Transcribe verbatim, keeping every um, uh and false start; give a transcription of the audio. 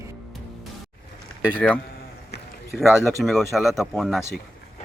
Jai Shriram. Shri Rajlakshmi Gaushala, Tapovan, Nashik.